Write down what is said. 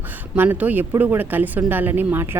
మనతో ఎప్పుడు కూడా కలిసి ఉండాలని మాట్లాడు.